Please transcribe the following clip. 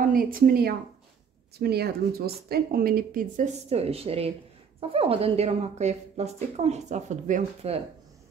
8 8 هاد المتوسطين، وميني بيتزا 26. صافي، وغادا نديرهم هكايا في بلاستيك ونحتفظ بهم في.